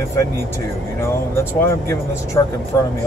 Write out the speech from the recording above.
if I need to, you know. That's why I'm giving this truck in front of me.